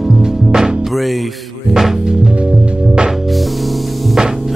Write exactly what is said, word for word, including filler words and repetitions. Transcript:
Breathe.